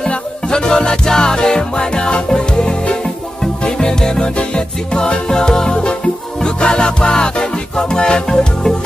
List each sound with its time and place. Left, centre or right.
0.0 s music: centre